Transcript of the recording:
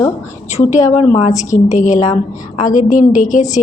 ছুটে আবার মাছ কিনতে গেলাম। আগের দিন ডেকেছে।